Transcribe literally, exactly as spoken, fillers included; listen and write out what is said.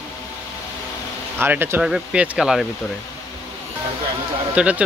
আর এটা চলে আসবে পেঁয়াজ কালারের ভিতরে। তো এটা।